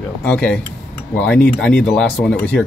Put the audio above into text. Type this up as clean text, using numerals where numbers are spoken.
Okay. Well, I need the last one that was here.